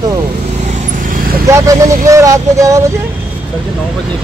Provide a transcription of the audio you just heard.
तो क्या करने निकले हो रात में 11 बजे? सर जी 9 बजे।